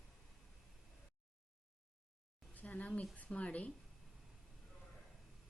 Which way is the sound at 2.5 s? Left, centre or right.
Left.